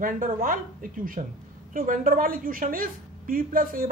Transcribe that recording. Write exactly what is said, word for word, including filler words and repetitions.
Van der Waals equation. So van der Waals equation is P plus A.